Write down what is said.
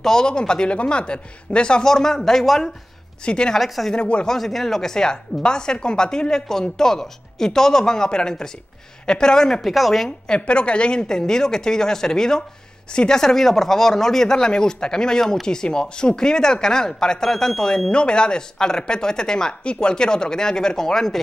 Todo compatible con Matter. De esa forma, da igual si tienes Alexa, si tienes Google Home, si tienes lo que sea, va a ser compatible con todos y todos van a operar entre sí. Espero haberme explicado bien, espero que hayáis entendido, que este vídeo os haya servido. Si te ha servido, por favor, no olvides darle a me gusta, que a mí me ayuda muchísimo. Suscríbete al canal para estar al tanto de novedades al respecto de este tema y cualquier otro que tenga que ver con hogar inteligente.